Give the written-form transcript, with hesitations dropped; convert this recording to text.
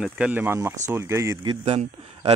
نتكلم عن محصول جيد جدا.